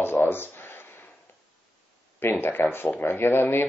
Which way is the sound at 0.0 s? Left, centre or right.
Left.